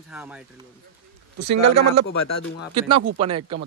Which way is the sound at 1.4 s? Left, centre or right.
Right.